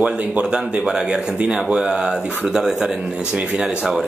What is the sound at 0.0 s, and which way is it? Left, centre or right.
Speech, right.